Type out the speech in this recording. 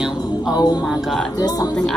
Oh my God, that's something